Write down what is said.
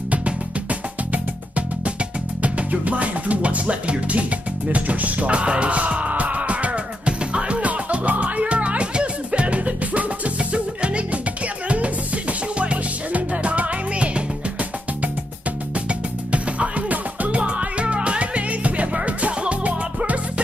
You're lying through what's left of your teeth, Mr. Scarface. Arr! I'm not a liar, I just bend the truth to suit any given situation that I'm in. I'm not a liar, I'm a fibber, tell a whopper.